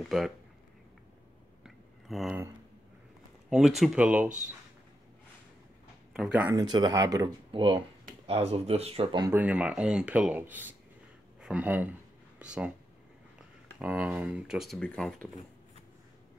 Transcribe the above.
Bed. Only two pillows. I've gotten into the habit of, well, as of this trip, I'm bringing my own pillows from home. So, just to be comfortable.